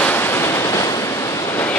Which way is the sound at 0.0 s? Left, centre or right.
Left.